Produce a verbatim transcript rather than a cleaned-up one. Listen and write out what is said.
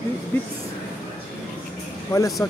Beach. Olha só.